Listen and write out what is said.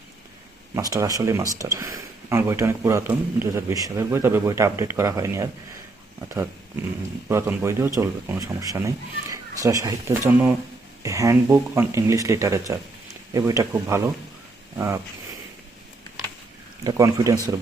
Master আসলে master. আমার বইটা অনেক পুরাতন, 2020 সালের বই, তবে বইটা আপডেট করা হয়নি আর, অর্থাৎ পুরাতন বই দিয়েও চলবে, কোনো সমস্যা নেই। এছাড়া সাহিত্যের জন্য handbook on English literature, এই বইটা খুব ভালো, এটা কনফিডেন্সের।